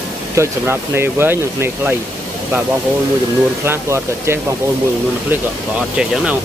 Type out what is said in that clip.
ចុចសម្រាប់ធ្នេវែងនិងធ្នេខ្លី។ បាទបងប្អូនមួយចំនួនខ្លះគាត់ក៏ចេះបងប្អូនមួយចំនួនខ្លះក៏អត់ចេះអញ្ចឹងណា។